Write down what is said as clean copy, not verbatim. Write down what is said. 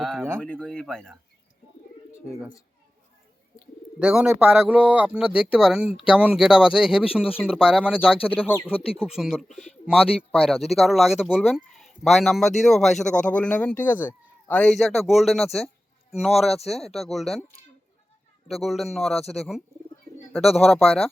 হ্যাঁ, বইলি কই পায়রা। ঠিক আছে। দেখুন এই পায়রাগুলো আপনারা দেখতে পারেন কেমন গেট আপ আছে, হেভি সুন্দর সুন্দর পায়রা, মানে জাগ ছাতিটা সব সত্যি খুব সুন্দর মাদি পায়রা। যদি কারো লাগে তো বলবেন, ভাই নাম্বার দিয়ে দেবো, ভাইয়ের সাথে কথা বলে নেবেন, ঠিক আছে। আর এই যে একটা গোল্ডেন আছে, নর আছে, এটা গোল্ডেন, এটা গোল্ডেন নর আছে, দেখুন এটা ধরা পায়রা।